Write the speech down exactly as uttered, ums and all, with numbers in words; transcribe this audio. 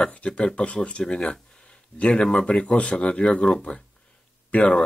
Теперь послушайте меня. Делим абрикосы на две группы. Первая.